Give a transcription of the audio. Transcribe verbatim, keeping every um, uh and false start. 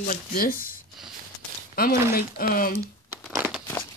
Like this. I'm gonna make um.